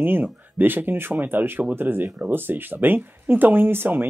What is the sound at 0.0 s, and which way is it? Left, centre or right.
Speech, right.